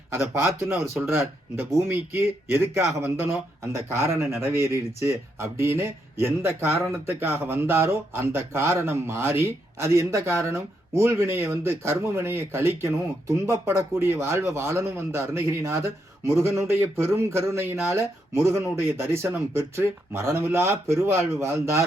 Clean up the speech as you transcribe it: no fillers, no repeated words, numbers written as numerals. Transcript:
அதை பார்த்துன்னு அவர் சொல்றார், இந்த பூமிக்கு எதுக்காக வந்தனோ அந்த காரணம் நிறைவேறிடுச்சு அப்படின்னு. எந்த காரணத்துக்காக வந்தாரோ அந்த காரணம் மாறி, அது எந்த காரணம்? ஊழ்வினையை வந்து கர்ம வினையை கழிக்கணும், துன்பப்படக்கூடிய வாழ்வை வாழணும் வந்த அருணகிரிநாதர் முருகனுடைய பெரும் கருணையினால முருகனுடைய தரிசனம் பெற்று மரணமில்லா பெருவாழ்வு வாழ்ந்தார்.